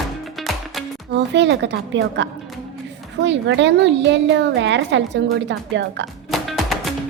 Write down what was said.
സോഫയിലൊക്കെ തപ്പി നോക്കാം. ഓ, ഇവിടെയൊന്നും ഇല്ലല്ലോ. വേറെ സ്ഥലത്തും കൂടി തപ്പി നോക്കാം.